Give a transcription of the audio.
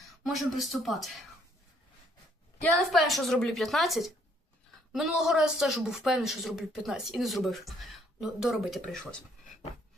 Можемо приступати. Я не впевнений, що зроблю 15. Минулого разу теж був впевнений, що зроблю 15, і не зробив. Ну, доробити прийшлось.